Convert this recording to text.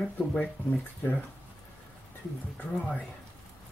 The wet mixture to the dry.